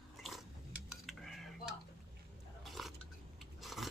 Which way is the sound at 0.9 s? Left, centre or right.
Centre.